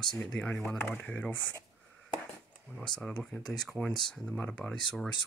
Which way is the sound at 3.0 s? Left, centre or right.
Centre.